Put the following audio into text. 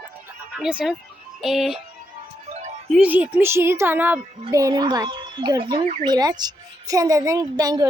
Biliyorsunuz 177 tane beğenim var. Gördüm Miraç. Sen dedin, ben gördüm.